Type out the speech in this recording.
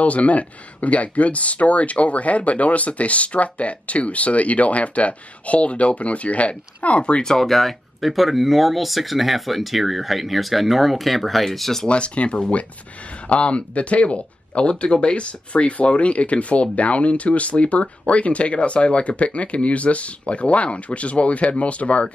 In a minute. We've got good storage overhead, but notice that they strut that too so that you don't have to hold it open with your head. I'm a pretty tall guy. They put a normal 6.5 foot interior height in here. It's got a normal camper height. It's just less camper width. The table, elliptical base, free floating. It can fold down into a sleeper, or you can take it outside like a picnic and use this like a lounge, which is what we've had most of our